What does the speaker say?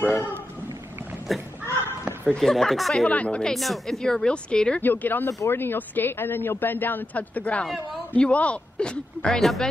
Bro. Freaking epic skater moments. Wait, hold on. Okay, no, if you're a real skater, you'll get on the board and you'll skate and then you'll bend down and touch the ground. No, I won't. You won't. All right, now bend.